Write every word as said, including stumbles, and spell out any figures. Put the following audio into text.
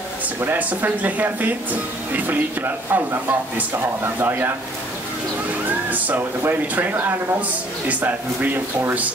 Så går det selvfølgelig helt fint. De får likevel all den maten de skal ha den dagen. So the way we train our animals is that we reinforce.